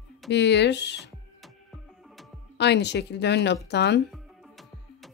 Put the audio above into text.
1, aynı şekilde ön lobtan.